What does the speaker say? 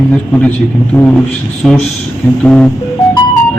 Caesar করেছি, কিন্তু source কিন্তু।